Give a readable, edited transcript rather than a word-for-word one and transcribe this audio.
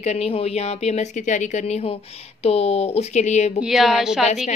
करनी हो या PMS की तैयारी करनी हो तो उसके लिए बुक या शादी।